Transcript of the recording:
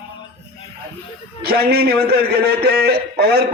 ज्यांनी निमंत्रण केले ते पवार.